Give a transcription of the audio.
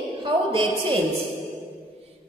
How they change.